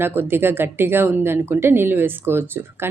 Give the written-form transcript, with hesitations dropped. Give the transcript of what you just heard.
కొద్దిగా గట్టిగా ఉందనుకుంటే నీళ్ళు వేసుకోవచ్చు. కానీ.